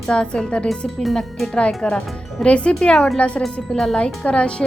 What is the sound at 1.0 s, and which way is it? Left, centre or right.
Speech, centre.